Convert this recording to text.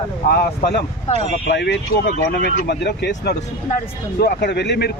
ఆ స్థలం ఒక ప్రైవేట్ కు ఒక గవర్నమెంట్ కు మధ్యలో కేసు నడుస్తుంది. నడుస్తుంది. సో అక్కడ వెళ్ళి మీరు.